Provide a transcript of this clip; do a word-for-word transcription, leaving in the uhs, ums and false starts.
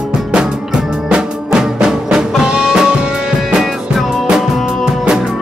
Boys don't.